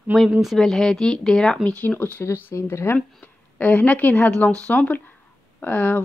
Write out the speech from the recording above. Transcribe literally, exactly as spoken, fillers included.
المهم بالنسبة لهادي دايرة ميتين وتسعة وتسعين درهم. آه هنا كاين هاد l'ensemble. آه.